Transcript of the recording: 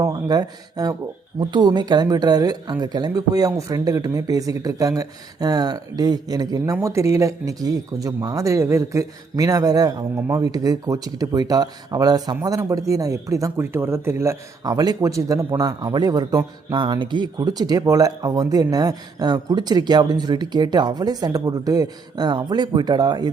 அங்கே முத்துவுமே கிளம்பிடுறாரு. அங்கே கிளம்பி போய் அவங்க ஃப்ரெண்டுக்கிட்டுமே பேசிக்கிட்டு இருக்காங்க. டேய் எனக்கு என்னமோ தெரியல, இன்னைக்கு கொஞ்சம் மாதிரியாகவே இருக்குது. மீனா வேற அவங்க அம்மா வீட்டுக்கு கோச்சிக்கிட்டு போயிட்டா. அவளை சமாதானப்படுத்தி நான் எப்படி தான் கூட்டிகிட்டு வரதோ தெரியல. அவளே கோச்சிட்டு தானே போனா, அவளே வரட்டும். நான் அன்னைக்கு குடிச்சிட்டே போகல. அவள் வந்து என்ன குடிச்சிருக்கியா அப்படின்னு சொல்லிட்டு கேட்டு அவளே சண்டை போட்டுட்டு அவளே போயிட்டாடா.